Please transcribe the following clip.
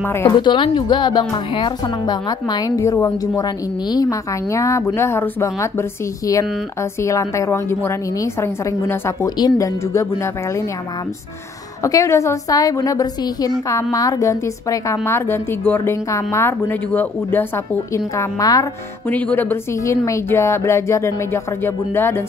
Ya. Kebetulan juga Abang Maher seneng banget main di ruang jemuran ini, makanya Bunda harus banget bersihin si lantai ruang jemuran ini, sering-sering Bunda sapuin dan juga Bunda pelin ya Mams. Oke, udah selesai Bunda bersihin kamar, ganti spray kamar, ganti gordeng kamar. Bunda juga udah sapuin kamar. Bunda juga udah bersihin meja belajar dan meja kerja Bunda dan